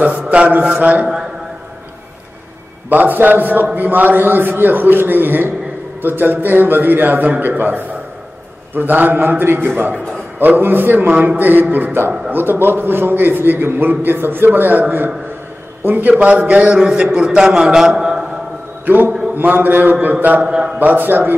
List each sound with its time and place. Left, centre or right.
0.3 s a sound: right
1.0 s a sound: centre
2.9 s a man's voice: right; by 18.2 s centre
18.9 s a man's voice: right
20.4 s a man's voice: centre
20.8 s a man's voice: right